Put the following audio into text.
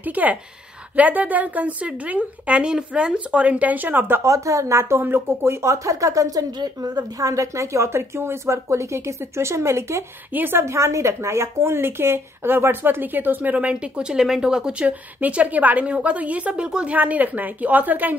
ठीक है। Rather than considering any influence or intention of the author, ना तो हम लोग को कोई ऑथर का कंसंट्रेट मतलब ध्यान रखना है कि ऑथर क्यों इस वर्क को लिखे, किस सिचुएशन में लिखे, ये सब ध्यान नहीं रखना है। या कौन लिखे, अगर वर्ड्सवर्थ लिखे तो उसमें रोमांटिक कुछ एलिमेंट होगा, कुछ नेचर के बारे में होगा, तो ये सब बिल्कुल ध्यान नहीं रखना है कि ऑथर का।